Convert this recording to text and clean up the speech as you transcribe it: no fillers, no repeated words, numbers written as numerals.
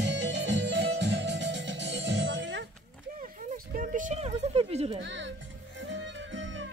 نه، همش بیام بشینم، واسه فیل بجوره.